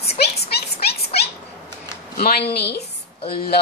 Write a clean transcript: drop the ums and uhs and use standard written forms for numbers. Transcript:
Squeak, squeak, squeak, squeak. My niece loves